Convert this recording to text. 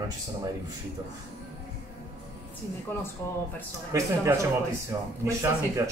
Non ci sono mai riuscito. Sì, ne conosco persone. Questo mi piace moltissimo. Nishane mi piace.